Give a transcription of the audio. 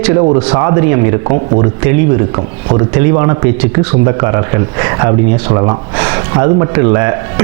பேச்சில் ஒரு சாதுரியம் இருக்கும், ஒரு தெளிவு இருக்கும், ஒரு தெளிவான பேச்சுக்கு சொந்தக்காரர்கள் அப்படின்னே சொல்லலாம். அது மட்டும் இல்லை,